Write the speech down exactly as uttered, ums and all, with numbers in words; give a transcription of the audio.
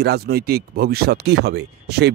রাজনৈতিক ভবিষ্যৎ কী হবে সেই।